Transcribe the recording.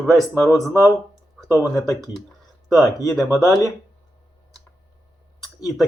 Весь народ знав, хто вони такі. Так, їдемо далі. І